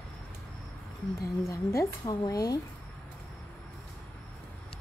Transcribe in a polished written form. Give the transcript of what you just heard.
And then down this hallway.